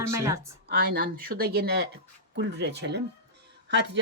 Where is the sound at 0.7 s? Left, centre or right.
Right.